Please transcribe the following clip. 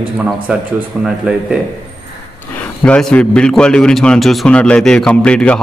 మనం ఒకసారి చూసుకున్నట్లయితే guys, build quality గురించి మనం చూసుకున్నట్లయితే కంప్లీట్గా.